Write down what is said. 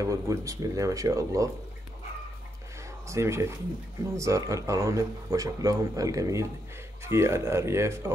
وتقول بسم الله ما شاء الله. زي ما شايفين منظر الأرانب وشكلهم الجميل في الأرياف.